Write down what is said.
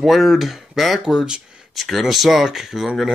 Wired backwards, it's gonna suck because I'm gonna